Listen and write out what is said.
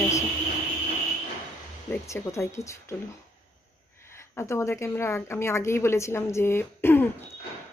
দেখছে কোথায় কি ছুটলো। আর তোমাদেরকে আমি আগেই বলেছিলাম যে।